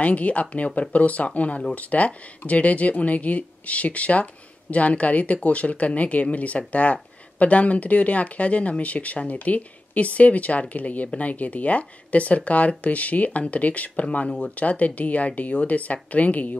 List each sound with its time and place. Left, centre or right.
0.0 s speech: left